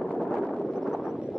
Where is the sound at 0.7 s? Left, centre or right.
Centre.